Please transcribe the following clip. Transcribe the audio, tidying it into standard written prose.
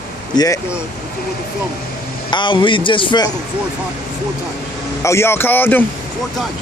Yeah. With the filming. We just four times. Oh, y'all called them? 4 times.